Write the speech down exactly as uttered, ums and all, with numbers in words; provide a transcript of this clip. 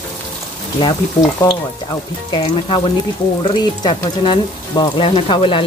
แล้วพี่ปูก็จะเอาพริกแกงนะคะ วันนี้พี่ปูรีบจัดเพราะฉะนั้นบอกแล้วนะคะ เวลา